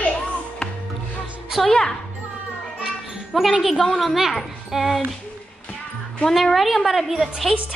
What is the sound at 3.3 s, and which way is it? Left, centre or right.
A woman's voice, centre.